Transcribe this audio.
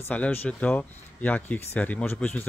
Zależy do jakich serii. Może byśmy